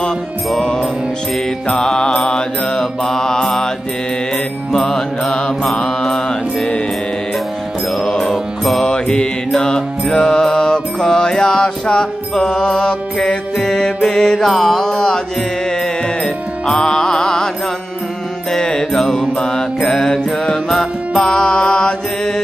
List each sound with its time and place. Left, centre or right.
1.7 s mantra: centre
2.8 s mantra: centre
4.7 s mantra: centre
8.0 s music: centre
8.3 s mantra: centre
8.8 s mantra: centre
9.6 s music: centre
10.2 s mantra: centre
16.6 s mantra: centre
18.5 s mantra: centre